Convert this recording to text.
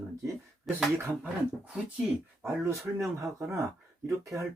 그래서 이 간판은 굳이 말로 설명하거나 이렇게 할